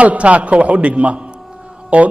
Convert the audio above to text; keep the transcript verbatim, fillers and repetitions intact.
Hal taako wax u dhigma oo.